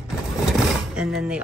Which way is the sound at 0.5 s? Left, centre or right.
Centre.